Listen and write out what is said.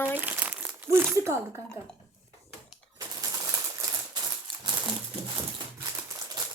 Bu ikisi kaldı kanka.